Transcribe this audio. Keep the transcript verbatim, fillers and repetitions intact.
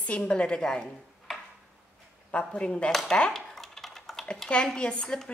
Assemble it again by putting that back. It can be a slippery